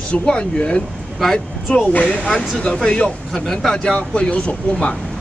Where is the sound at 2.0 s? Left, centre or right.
Centre.